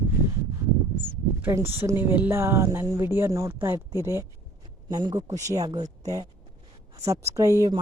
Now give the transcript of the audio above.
Friends, ನೀವೆಲ್ಲ ನನ್ನ video ನೋಡ್ತಾ ಇರ್ತೀರಿ, ನನಗೂ ಖುಷಿ ಆಗುತ್ತೆ. ಸಬ್ಸ್ಕ್ರೈಬ್.